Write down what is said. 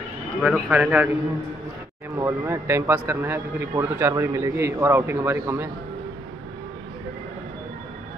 तो भाई लोग फाइनली आ गए हैं मॉल में, टाइम पास करना है क्योंकि रिपोर्ट तो 4 बजे मिलेगी और आउटिंग हमारी कम है।